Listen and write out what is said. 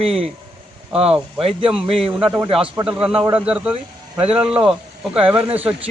మీ వైద్యం, మీ ఉన్నటువంటి hospital run అవ్వడం జరుగుతుంది. ప్రజలలో ఒక అవేర్నెస్ వచ్చి.